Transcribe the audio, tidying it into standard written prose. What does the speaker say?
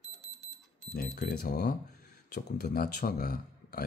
네, 그래서 조금 더 낮춰가.